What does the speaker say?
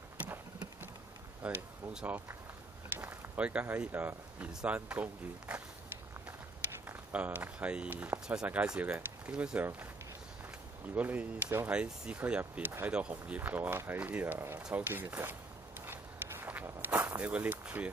係，冇錯。我而家喺圓山公園，係蔡神介紹嘅。基本上，如果你想喺市區入邊睇到紅葉嘅話，喺秋天嘅時候，Never Leaf Tree。